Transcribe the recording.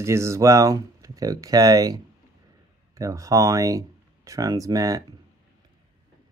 As well. Click OK, go high, transmit.